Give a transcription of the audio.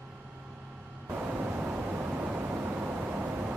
(no speech)